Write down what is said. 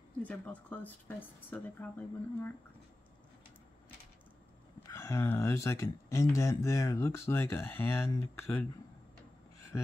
These are both closed fists, so they probably wouldn't work. There's like an indent there. Looks like a hand could fit.